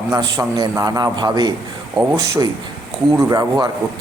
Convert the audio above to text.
আপনার সঙ্গে নানাভাবে অবশ্যই কুর ব্যবহার করতে।